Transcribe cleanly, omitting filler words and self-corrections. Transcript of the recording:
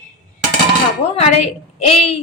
খাবো। আর এই।